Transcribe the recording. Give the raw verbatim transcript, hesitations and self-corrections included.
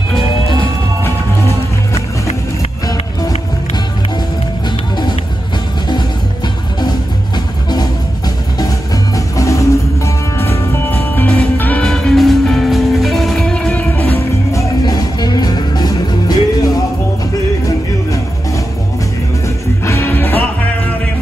Yeah, I wanna take a kneel down. I wanna hear the truth. My hat in.